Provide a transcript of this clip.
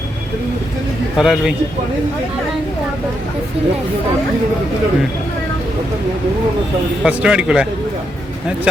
പറ അൽവി. ഫസ്റ്റ് മേടിക്കൂലേ?